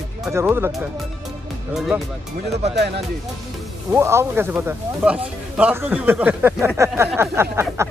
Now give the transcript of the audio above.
अच्छा, रोज लगता है। रोजे के बाद। मुझे तो पता है ना जी। वो आपको कैसे पता है? बस आपको क्यों पता?